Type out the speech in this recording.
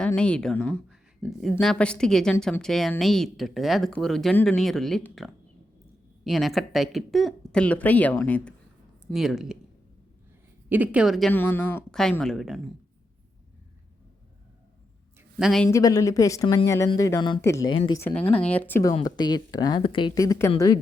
ನೆಯ್ಯಿ ಇಡೋಣ. ಇದನ್ನ ಫಸ್ಟಿಗೆ ಜನ ಚಮಚ ನೆಯ್ಯಿ ಇಟ್ಟಿಟ್ಟು ಅದಕ್ಕೆ ஒரு ಜಂಡು ನೀರುಳ್ಳಿ ಇಟ್ಟರು. ಇങ്ങനെ ಕಟ್ಟಾಕಿಟ್ಟು ತೆಲ್ಲು ಫ್ರೈ ಆವಣ ಇದು ನೀರುಳ್ಳಿ. ಇದಕ್ಕೆ ஒரு ಜನ್ಮನು ಕಾಯಿ ಮೊಳವು ಇಡೋಣ. ನಂಗೆ ಇಂಜಿ ಬೆಳ್ಳುಳ್ಳಿ ಪೇಸ್ಟ್ ಮഞ്ഞಲೆಂದು ಇಡೋಣ ಅಂತಿಲ್ಲ. ಎಂದಿಚ್ಚಂಗೆ ನಂಗೆ ಎರ್ಚಿ ಬೇವಂಬತ್ತಿಗೆ ಇಟ್ಟರೆ ಅದಕ್ಕೆ ಇಟ್ಟು ಇದಕ್ಕೆಂದು.